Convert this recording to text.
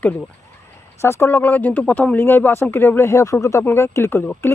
কৰি দিব। চাৰ্চ কৰাৰ লগে লগে যোনটো প্ৰথম লিংক আহিব আছাম কেৰিয়াৰ বুলি, সেই অপশ্যনটোত আপোনালোকে ক্লিক কৰি দিব। ক্লিক।